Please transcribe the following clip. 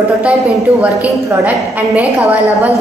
Prototype into working product and make available.